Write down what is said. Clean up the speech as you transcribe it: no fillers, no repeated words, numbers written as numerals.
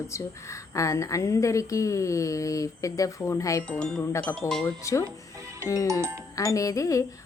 అందరికీ పెద్ద phone, high ఫోన్లు ఉండకపోవచ్చు అనేది.